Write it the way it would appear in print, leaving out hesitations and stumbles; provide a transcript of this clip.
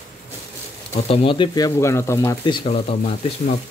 Otomotif ya, bukan otomatis. Kalau otomatis mah.